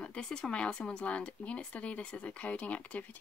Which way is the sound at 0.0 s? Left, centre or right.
Centre.